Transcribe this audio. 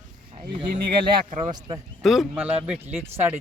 ही निघाले 11 वाजता. तू? मला भेटली साडे.